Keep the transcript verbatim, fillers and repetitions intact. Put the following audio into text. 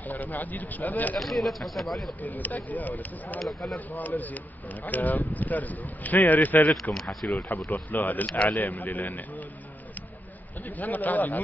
ما يعديلكش. هذا أخي ندفع سبعة آلاف كان T V A ولا شو اسمه، على الأقل ندفعوا على رجال. هكا. استرجلوا. شنو هي رسالتكم حاسيلو اللي تحبوا توصلوها للإعلام اللي لهنا؟ هذيك هنا قاعدين.